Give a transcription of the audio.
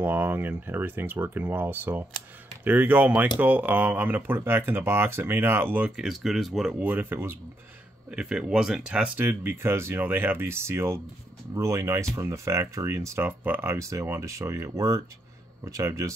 Along and everything's working well. So there you go, Michael. I'm going to put it back in the box. It may not look as good as what it would if it wasn't tested, because, you know, they have these sealed really nice from the factory and stuff, but obviously I wanted to show you it worked, which I've just